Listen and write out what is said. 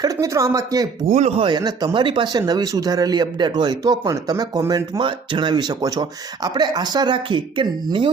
ખેડૂત મિત્રો, આમાં ક્યાંય ભૂલ હોય અને તમારી પાસે નવી સુધારેલી અપડેટ હોય તો પણ તમે કોમેન્ટમાં જણાવી શકો છો. આપણે આશા રાખી કે ન્યૂ